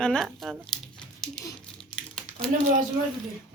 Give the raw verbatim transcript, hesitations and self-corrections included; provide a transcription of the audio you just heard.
Bana, bana. Anne, boğazıma gidiyor.